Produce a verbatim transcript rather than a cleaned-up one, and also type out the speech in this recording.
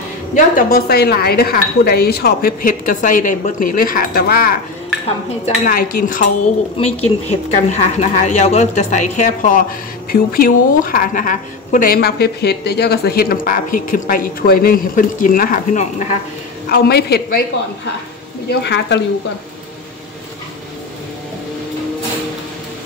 ยอดจะบ่ใส่หลายเด้อค่ะผู้ใดชอบเผ็ดๆก็ใส่ได้เบิดนี้เลยค่ะแต่ว่าทำให้เจ้านายกินเขาไม่กินเผ็ดกันค่ะนะคะเราก็จะใส่แค่พอผิวๆค่ะนะคะผู้ใดมักเผ็ดๆเดี๋ยวก็จะเฮ็ดน้ำปลาพริกขึ้นไปอีกถ้วยหนึ่งให้เพิ่นกินนะคะพี่น้องนะคะเอาไม่เผ็ดไว้ก่อนค่ะเดี๋ยวหาตะหลิวก่อน